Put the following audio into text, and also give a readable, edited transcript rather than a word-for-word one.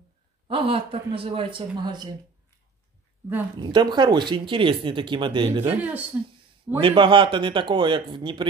Ага, так називається магазин. Да. Там хороші, інтересні такі моделі, да? Интересно. Небагато, не такого, як в Дніпрі.